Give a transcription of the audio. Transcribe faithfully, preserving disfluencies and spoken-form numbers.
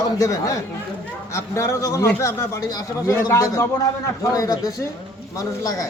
দেবেন, হ্যাঁ, আপনারা যখন হবে আপনার বাড়ির আশেপাশে এরকম দেবেন, এটা বেশি মানুষ লাগায়।